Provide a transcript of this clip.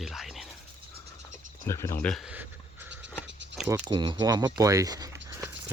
หลายนี่นะ เด้อพี่น้องเด้อ เพราะว่ากุ้งผมเอามาปล่อย